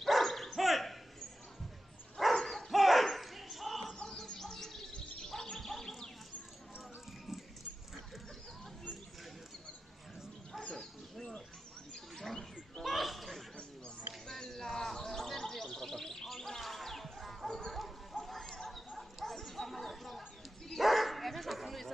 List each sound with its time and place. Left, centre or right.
0.0 s dog: centre
2.1 s dog: centre
2.7 s basketball bounce: centre
3.9 s a sound: centre
4.9 s bird: centre
5.3 s bird: centre
7.1 s music: centre
10.7 s bow-wow: centre
11.9 s a sound: centre
12.8 s a sound: centre
14.4 s bird: centre
17.6 s dog: centre
20.8 s bow-wow: centre